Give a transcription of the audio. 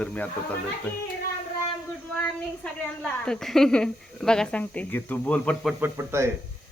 तर मी आता चाललोय. राम राम, गुड मॉर्निंग सगळ्यांना. तर बघा, सांगते. घे तू बोल पटपट पटपट आहे.